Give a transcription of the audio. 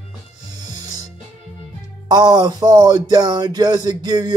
I'll fall down just to give you.